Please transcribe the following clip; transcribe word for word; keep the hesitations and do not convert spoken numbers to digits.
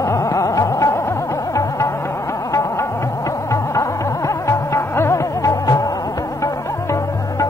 (no speech)